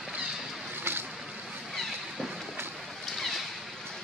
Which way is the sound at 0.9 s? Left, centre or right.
Right.